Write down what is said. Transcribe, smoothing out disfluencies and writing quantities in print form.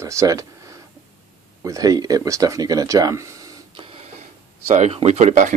I said, with heat it was definitely going to jam. So we put it back.